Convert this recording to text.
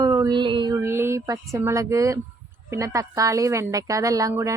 ഉള്ളി, പച്ചമുളക്, പിന്നെ തക്കാളി, വെണ്ടയ്ക്ക അതെല്ലാം കൂടിയാണ്.